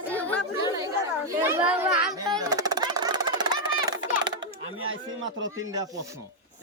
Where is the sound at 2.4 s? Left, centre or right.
Centre.